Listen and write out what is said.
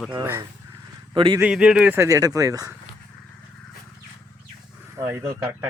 ನೋಡಿ, ಇದು ಇದು ಹಿಡೀರಿ ಸರ್, ಇದು ಎಟಕ್ತದೆ ಇದು. ಇದು ಕರೆಕ್ಟ್.